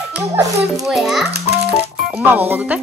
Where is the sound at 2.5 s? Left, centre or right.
Centre.